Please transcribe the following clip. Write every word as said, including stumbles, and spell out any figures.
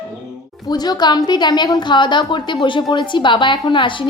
পুজো complete, আমি এখন খাওয়া দাওয়া করতে বসে পড়েছি। বাবা এখনো আসেনি।